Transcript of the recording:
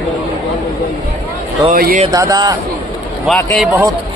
तो ये दादा वाकई बहुत।